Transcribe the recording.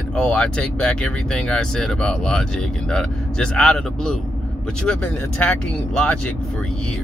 Oh, I take back everything I said about Logic and just out of the blue. But you have been attacking Logic for years.